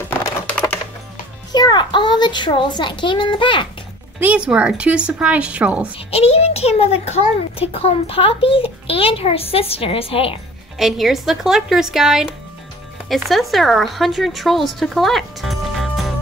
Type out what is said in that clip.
Here are all the trolls that came in the pack. These were our two surprise trolls. It even came with a comb to comb Poppy and her sister's hair. And here's the collector's guide. It says there are 100 trolls to collect.